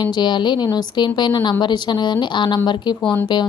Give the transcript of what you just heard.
చేయాలి. నేను స్క్రీన్ పైన నంబర్ ఇచ్చాను కదండి, ఆ నంబర్కి ఫోన్పే.